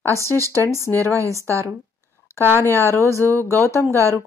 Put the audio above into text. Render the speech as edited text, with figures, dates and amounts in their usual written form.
Assistants నిర్వహిస్తారు. కానీ ఆ రోజు గౌతమ్ గారు.